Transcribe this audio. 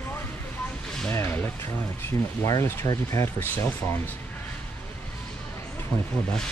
Man, electronics, wireless charging pad for cell phones. 24 bucks.